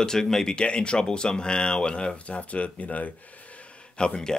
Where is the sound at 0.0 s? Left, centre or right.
Centre; by 3.1 s left.